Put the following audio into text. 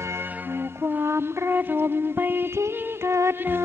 เอาความระทมไปทิ้งเถิดนา